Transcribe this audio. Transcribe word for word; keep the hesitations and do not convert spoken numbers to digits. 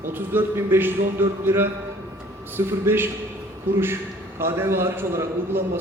otuz dört bin beş yüz on dört lira sıfır beş kuruş K D V hariç olarak uygulanması.